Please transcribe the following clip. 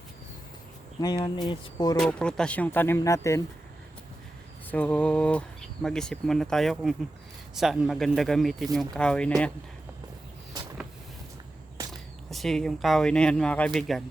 Ngayon is puro prutas yung tanim natin. So mag-isip muna tayo kung saan maganda gamitin yung kahoy na yan. Kasi yung kahoy na yan, mga kaibigan,